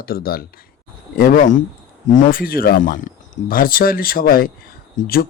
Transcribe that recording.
দল এবং মফিজুর রহমান। ভার্চুয়ালি সবাই।